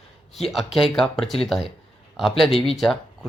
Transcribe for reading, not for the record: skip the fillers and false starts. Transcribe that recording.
ही आख्यायिका प्रचलित आहे. आपल्या देवीच्या.